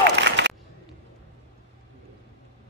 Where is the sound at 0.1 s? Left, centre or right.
Right.